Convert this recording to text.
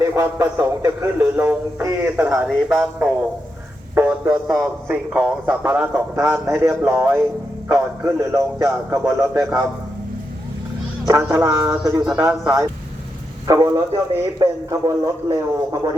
มีความประสงค์จะขึ้นหรือลงที่สถานีบ้านโป่งโปรดตรวจสอบสิ่งของสัมภาระของท่านให้เรียบร้อย ก่อนขึ้นหรือลงจากขบวนรถด้วยครับ ชานชาลาจะอยู่ทางด้านซ้าย ขบวนรถเที่ยวนี้เป็นขบวนรถเร็วขบวน